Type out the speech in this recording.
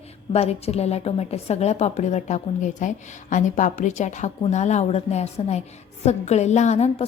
बारीक चिरलेला टोमॅटो सगळ्या पापडीवर टाकून घ्यायचा आहे. आणि पापडी चाट हा कुणाला आवडत नाही असं नाही, सगळे लहानांपासून.